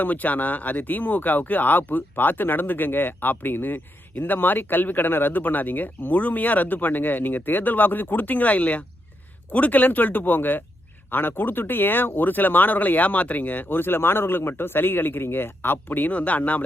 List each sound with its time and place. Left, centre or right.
0.0 s speech: left